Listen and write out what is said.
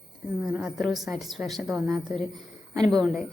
അത്ര സാറ്റിസ്ഫാക്ഷൻ തോന്നാത്തൊരു അനുഭവം ഉണ്ടായി.